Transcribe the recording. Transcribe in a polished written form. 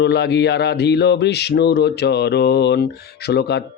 লাগি আরাধিল বিষ্ণুর চরণ। শ্লোকার্থ।